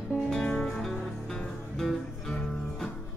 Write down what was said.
(no speech)